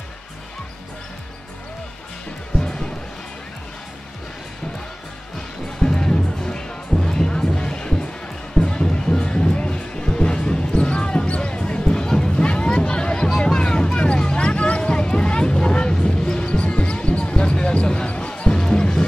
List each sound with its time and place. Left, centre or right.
2.6 s music: centre
5.8 s music: centre